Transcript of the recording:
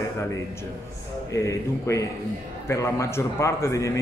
La legge. E dunque per la maggior parte degli